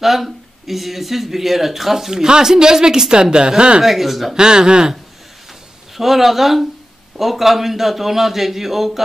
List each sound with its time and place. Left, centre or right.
0.0 s speech: centre
2.2 s a woman's voice: right
3.8 s speech: centre
4.4 s a woman's voice: right
5.9 s speech: centre